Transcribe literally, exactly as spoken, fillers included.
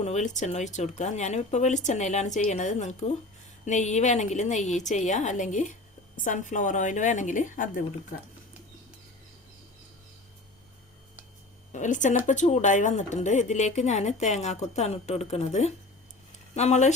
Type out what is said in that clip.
വെളിച്ചെണ്ണ ഒഴിച്ചു കൊടുക്കുക. ഞാനിപ്പോൾ വെളിച്ചെണ്ണയിലാണ് ചെയ്യണത്. നിങ്ങൾക്ക് നെയ്യ് വേണമെങ്കിൽ നെയ്യ് ചെയ്യാം, അല്ലെങ്കിൽ സൺഫ്ലവർ ഓയിൽ വേണമെങ്കിൽ അത് കൊടുക്കുക. വെളിച്ചെണ്ണ ഇപ്പോൾ ചൂടായി വന്നിട്ടുണ്ട്. ഇതിലേക്ക് ഞാൻ തേങ്ങാക്കൊത്താണ് ഇട്ട് കൊടുക്കുന്നത്. നമ്മൾ.